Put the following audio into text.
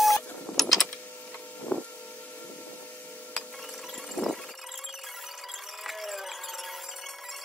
(no speech)